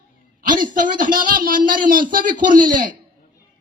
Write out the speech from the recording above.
आणि संविधानाला मानणारी माणसं विखुरलेली आहेत.